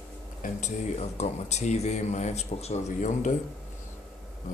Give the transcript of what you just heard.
Empty. I've got my TV and my Xbox over yonder.